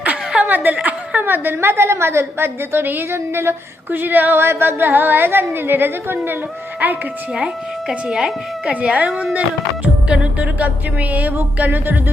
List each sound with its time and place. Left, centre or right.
0.0 s chuckle: right
1.2 s speech: right
3.1 s a sound: right
3.9 s speech: right
6.8 s music: right
7.3 s a woman's voice: centre
9.8 s music: right